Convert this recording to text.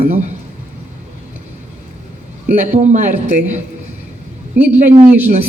Не померти ні для ніжності.